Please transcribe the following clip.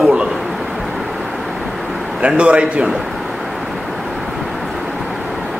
ഉള്ളത്. രണ്ട് വെറൈറ്റിയുണ്ട്.